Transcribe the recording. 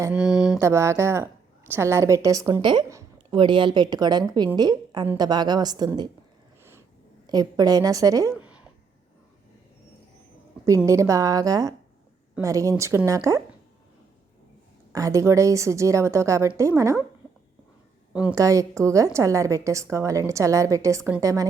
ఎంత బాగా చల్లారి పెట్టేసుకుంటే వడియాలు పెట్టుకోవడానికి పిండి అంత బాగా వస్తుంది. ఎప్పుడైనా సరే పిండిని బాగా మరిగించుకున్నాక, అది కూడా ఈ సుజీ రవ్వతో కాబట్టి మనం ఇంకా ఎక్కువగా చల్లారి పెట్టేసుకోవాలండి. చల్లారి పెట్టేసుకుంటే మనకి.